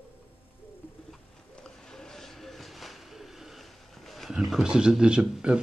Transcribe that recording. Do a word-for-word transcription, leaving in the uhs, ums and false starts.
And of course, there's a, there's a, a